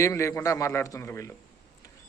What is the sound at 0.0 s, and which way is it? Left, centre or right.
A man's voice, left.